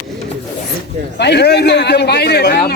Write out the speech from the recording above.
এই যে কেমন বাইরে।